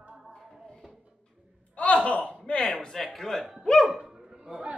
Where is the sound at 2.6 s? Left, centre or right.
Centre.